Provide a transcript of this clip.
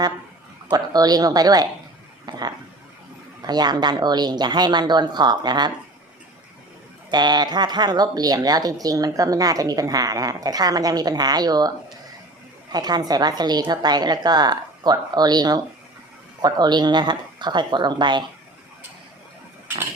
ครับ กด O-ring ลงไปด้วย นะครับ พยายามดัน O-ring อย่าให้มันโดนขอบนะครับ แต่ถ้าท่านลบเหลี่ยมแล้วจริง ๆ มันก็ไม่น่าจะมีปัญหานะฮะแต่ถ้ามันยังมีปัญหาอยู่ ให้ท่านใส่วัสลีนเข้าไปแล้วก็กด O-ring ลง กด O-ring นะครับค่อยๆกดลงไป